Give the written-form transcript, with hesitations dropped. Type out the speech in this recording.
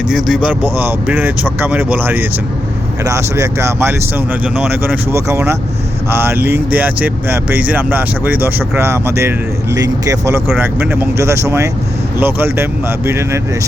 যিনি দুইবার ব্রিটেনের ছক্কা মেরে বল হারিয়েছেন। এটা আসলে একটা মাইলস্টোন ওনার জন্য। অনেক অনেক শুভকামনা। আর লিঙ্ক দেওয়া আছে পেজের, আমরা আশা করি দর্শকরা আমাদের লিঙ্ককে ফলো করে রাখবেন এবং যথাসময়ে লোকাল টাইম ব্রিটেনের।